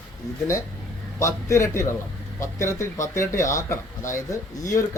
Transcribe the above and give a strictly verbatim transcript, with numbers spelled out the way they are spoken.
ഇതിനെ പത്തിരട്ടി വെള്ളം, പത്തിരട്ടി പത്തിരട്ടി ആക്കണം. അതായത് ഈ ഒരു.